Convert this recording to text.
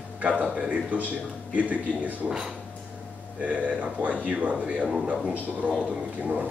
Κατά περίπτωση, είτε κινηθούν από Αγίου Ανδριανού να μπουν στον δρόμο των Μυκηνών.